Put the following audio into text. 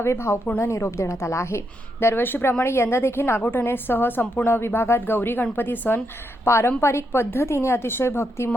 भावपूर्ण निरोप देण्यात आला आहे. दरवर्षीप्रमाणे यंदा देखील नागोठणेसह संपूर्ण विभागात गौरी गणपती सण पारंपरिक पद्धतीने अतिशय भक्तिमय.